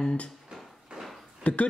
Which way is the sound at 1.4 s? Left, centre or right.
Left.